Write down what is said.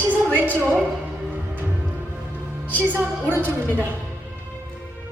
시선 왼쪽, 시선 오른쪽입니다.